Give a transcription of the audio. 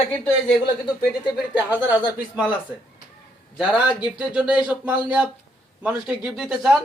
কিন্তু এই যেগুলো কিন্তু পেটিতে পেটিতে হাজার হাজার পিস মাল আছে। যারা গিফটের জন্য এইসব মাল নিয়ে মানুষকে গিফট দিতে চান।